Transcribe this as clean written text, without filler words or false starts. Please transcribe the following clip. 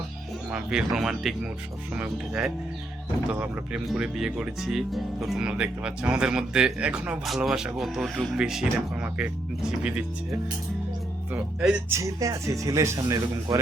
মাম্পির romantic mood সবসময় উঠে যায়। তো আমরা প্রেম করে বিয়ে করেছি। তো তোমরা দেখতে পাচ্ছ আমাদের মধ্যে এখনো ভালোবাসা কতটুকু বেশি। দেখো আমাকে চিপি দিচ্ছে। তো এই যে ছেলে আছে, ছেলের সামনে এরকম করে।